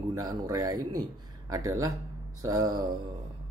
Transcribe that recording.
Penggunaan urea ini adalah.